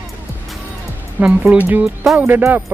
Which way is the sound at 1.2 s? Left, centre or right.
Centre.